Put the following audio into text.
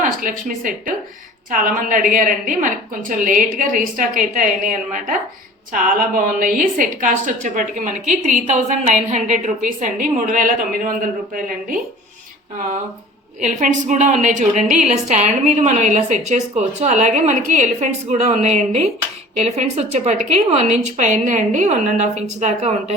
Ashtalakshmi set చాలామంది అడిగారండి. మనకి కొంచెం లేట్గా రీస్టాక్ అయితే అయినాయి అనమాట. చాలా బాగున్నాయి. సెట్ కాస్ట్ వచ్చేపటికి మనకి 3900 రూపీస్ అండి, 3900 రూపాయలండి. ఎలిఫెంట్స్ కూడా ఉన్నాయి చూడండి. ఇలా స్టాండ్ మీద మనం ఇలా సెట్ చేసుకోవచ్చు. అలాగే మనకి ఎలిఫెంట్స్ కూడా ఉన్నాయండి. ఎలిఫెంట్స్ వచ్చేపటికి 1 ఇంచ్ పైన అండి, 1.5 ఇంచ్ దాకా ఉంటాయి.